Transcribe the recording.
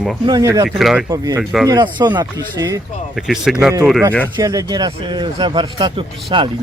No nie wiem, trudno Jaki kraj, powiedzieć. tak dalej. Nieraz są napisy. Jakieś sygnatury, nie? Właściciele nieraz za warsztatu pisali.